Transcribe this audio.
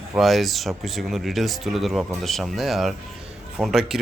Price সব কিছু কিন্তু ডিটেলস তুলে ধরবো আপনাদের সামনে। আর ফোনটা।